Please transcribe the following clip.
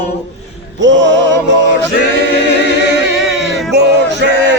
Поможи, Боже.